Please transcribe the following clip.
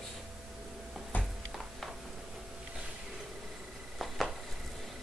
(no speech)